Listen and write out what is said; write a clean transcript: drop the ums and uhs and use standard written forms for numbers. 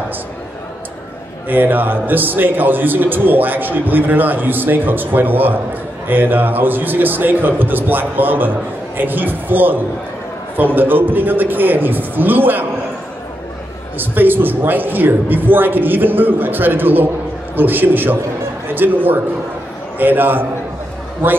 And this snake, I was using a tool. I actually, believe it or not, use snake hooks quite a lot. And I was using a snake hook with this black mamba, and he flung from the opening of the can, he flew out. His face was right here. Before I could even move, I tried to do a little shimmy shuffle. It didn't work. And right